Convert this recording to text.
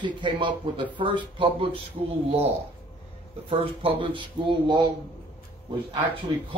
Came up with the first public school law. The first public school law was actually